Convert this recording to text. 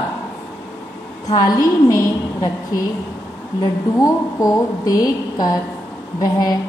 थाली में रखे लड्डुओं को देखकर वह।